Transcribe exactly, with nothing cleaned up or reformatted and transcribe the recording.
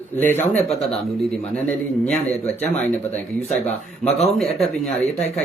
လေချောင်းနဲ့ပတ်သက်တာမျိုးလေးတွေမှာနည်းနည်းလေးညံ့တဲ့အတွက်ကျန်းမာရေးနဲ့ပတ်သက်ရင်ဂရုစိုက်ပါ။မကောင်းတဲ့အတတ်ပညာတွေအတိုက်ခိုက်။